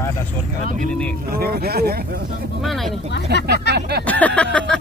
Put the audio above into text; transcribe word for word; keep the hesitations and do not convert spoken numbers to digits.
Ada surga begini nih. Mana ini?